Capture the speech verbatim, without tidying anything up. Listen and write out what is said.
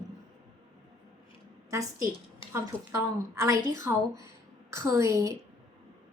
Justice ความถูกต้องอะไรที่เขาเคย